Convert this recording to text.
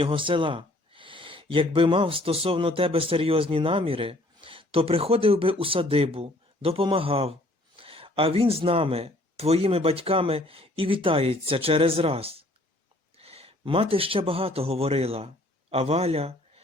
Села. Якби мав стосовно тебе серйозні наміри, то приходив би у садибу, допомагав. А він з нами, твоїми батьками, і вітається через раз. Мати ще багато говорила, а Валя.